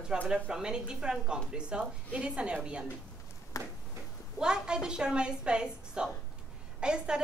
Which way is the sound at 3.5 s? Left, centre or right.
Left.